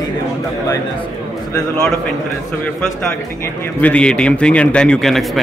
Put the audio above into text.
They want to apply this. So there's a lot of interest. So we are first targeting ATM. With the ATM thing, and then you can expand.